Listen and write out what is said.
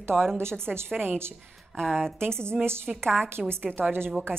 Não deixa de ser diferente. Tem que se desmistificar que o escritório de advocacia